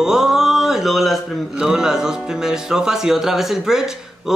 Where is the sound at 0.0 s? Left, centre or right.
Centre.